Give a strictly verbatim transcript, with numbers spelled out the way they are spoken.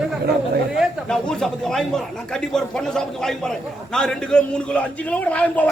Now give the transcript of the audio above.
நான் ஊர் சாப்பிட்டு வாங்கி போறேன். நான் கட்டி போற பொண்ணை சாப்பிட்டு வாங்கி போறேன். நான் ரெண்டு கிலோ, மூணு கிலோ, அஞ்சு கிலோ கூட வாங்கி போவேன்.